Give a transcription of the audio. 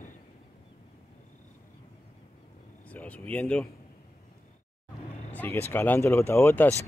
Se va subiendo. Sigue escalando el JJ.